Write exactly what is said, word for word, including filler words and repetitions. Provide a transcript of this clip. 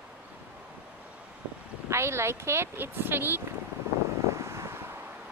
I like it. It's sleek.